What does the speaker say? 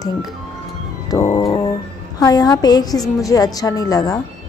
Think. तो हाँ, यहाँ पे एक चीज़ मुझे अच्छा नहीं लगा।